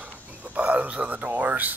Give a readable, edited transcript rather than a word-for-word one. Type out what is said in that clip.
The bottoms of the doors.